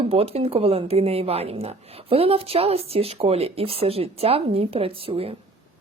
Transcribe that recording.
Ботвінко Валентина Іванівна. Вона навчалась в цій школі і все життя в ній працює.